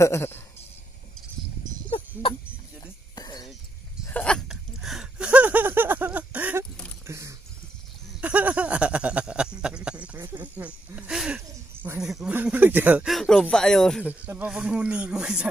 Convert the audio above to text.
Jadi Rompak yo. Tanpa penghuni.